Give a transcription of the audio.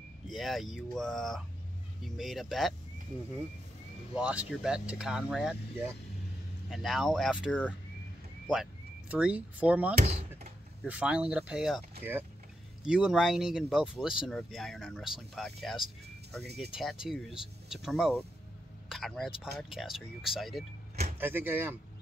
Yeah, you made a bet. Mm-hmm. You lost your bet to Conrad. Yeah. And now, after, what, 3-4 months, you're finally going to pay up. Yeah. You and Ryan Egan, both listener of the Iron on Wrestling podcast, are going to get tattoos to promote Conrad's podcast. Are you excited? I think I am.